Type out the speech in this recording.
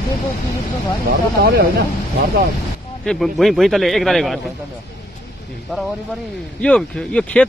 घर त तलै होइन, घर त भुइँ तले एक तले घर। तर वरिपरि यो खेत।